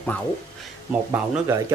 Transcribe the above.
Mẫu. Một mẫu nó gửi cho.